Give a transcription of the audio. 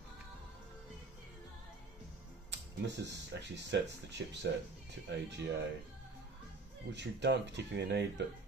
And this is actually sets the chipset to AGA, which you don't particularly need, but